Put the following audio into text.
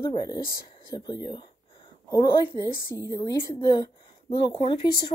The red is simply you hold it like this. You leave the little corner pieces.